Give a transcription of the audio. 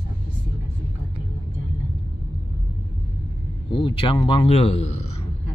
Pusing kasih kau tengok jalan. Ujang Bangga.